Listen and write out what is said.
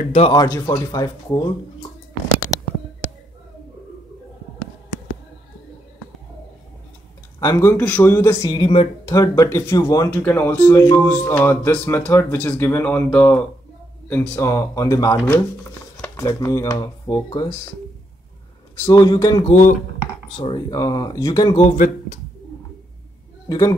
The RJ45 cord. I'm going to show you the CD method, but if you want, you can also use this method which is given on the manual. Let me focus. So you can go, sorry, you can go